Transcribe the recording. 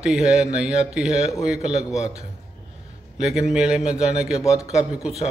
आती है नहीं आती है वो एक अलग बात है, लेकिन मेले में जाने के बाद काफ़ी कुछ।